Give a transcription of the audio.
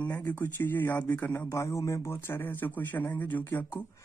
कि कुछ चीज़ें याद भी करना। बायो में बहुत सारे ऐसे क्वेश्चन आएंगे जो कि आपको।